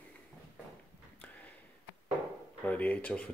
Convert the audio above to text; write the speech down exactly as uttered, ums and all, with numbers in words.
Radiator for